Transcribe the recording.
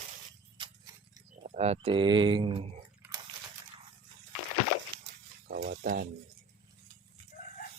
Sa ating kawatan.